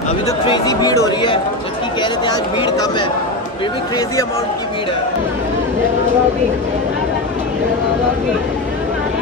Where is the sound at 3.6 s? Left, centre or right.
Centre.